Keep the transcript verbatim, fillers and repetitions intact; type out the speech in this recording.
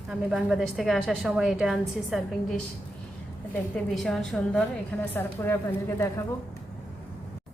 আমি বাংলাদেশ থেকে আসার সময় এটা আনছি, সার্ভিং ডিশ, দেখতে ভীষণ সুন্দর। এখানে সার্ভ করে আপনাদেরকে দেখাবো।